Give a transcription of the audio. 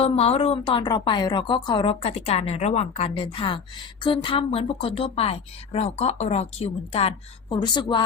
เหมารวมตอนเราไปเราก็เคารพกติกาในระหว่างการเดินทาง ขึ้นถ้ำเหมือนบุคคลทั่วไป เราก็รอคิวเหมือนกัน ผมรู้สึกว่า